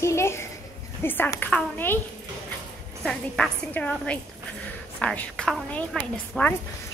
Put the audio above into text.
Chile. These are count A. These are the passenger elevators. Are count A minus one.